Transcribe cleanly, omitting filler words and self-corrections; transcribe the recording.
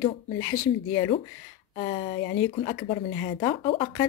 من الحجم ديالو، يعني يكون أكبر من هذا أو أقل.